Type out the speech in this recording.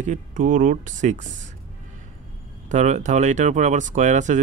2 √6। তাহলে এটার উপর আবার স্কোয়ার আছে।